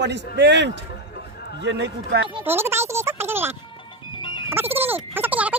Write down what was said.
Punishment ये नहीं कूद पाया। ये नहीं कूद पाया, इसलिए इसको पनिशमेंट मिल रहा है। बस इसी के लिए नहीं, हम सबके लिए।